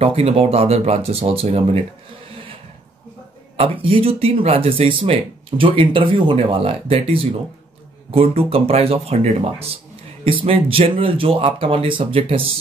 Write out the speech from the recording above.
Talking about the other branches also in a minute. अब ये जो तीन ब्रांचेस है, इसमें जो इंटरव्यू होने वाला है that is going to comprise of 100 marks. इसमें जनरल जो आपका मान लीजिए सब्जेक्ट है।